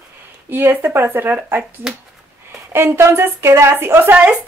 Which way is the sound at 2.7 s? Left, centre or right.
Right.